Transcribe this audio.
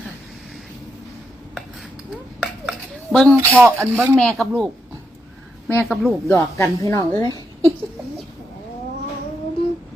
เบิ้งพ่ออันเบิ้งแม่กับลูก แม่กับลูกหยอกกันพี่น้องเอ้ย